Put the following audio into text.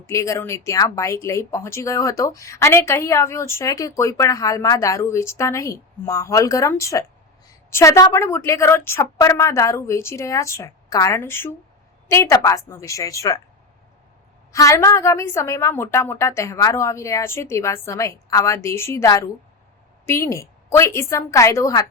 બુટલેગરોને ત્યાં બાઇક લઈ પહોંચી ગયો હતો અને કહી આવ્યો છે કે કોઈ પણ હાલમાં દારૂ વેચતા નહીં, માહોલ ગરમ છે. છતાં પણ બુટલેગરો છપ્પરમાં દારૂ વેચી રહ્યા છે. કારણ શું, તે તપાસનો વિષય છે. હાલમાં આગામી સમયમાં મોટા મોટા તહેવારો આવી રહ્યા છે, તેવા સમયે આવા દેશી દારૂ પીને કોઈ ઈસમ કાયદો હાથ